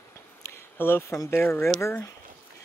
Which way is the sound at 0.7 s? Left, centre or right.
Left.